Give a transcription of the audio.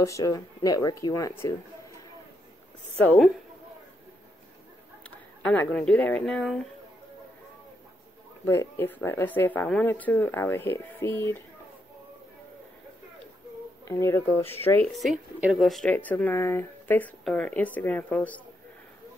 Social network you want to. So I'm not going to do that right now. But if, like, let's say if I wanted to, I would hit feed and it'll go straight, see, it'll go straight to my Facebook or Instagram post.